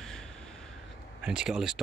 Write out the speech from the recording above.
I need to get all this